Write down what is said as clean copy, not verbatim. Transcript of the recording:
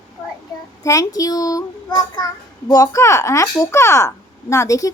Thank you. বকা। হ্যাঁ, পোকা না, দেখি।